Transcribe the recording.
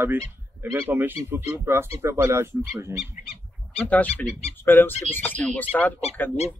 Eventualmente, no futuro próximo, trabalhar junto com a gente. Fantástico, Felipe. Esperamos que vocês tenham gostado. Qualquer dúvida,